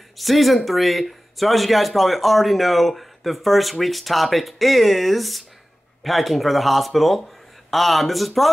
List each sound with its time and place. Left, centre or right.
0.2 s speech: centre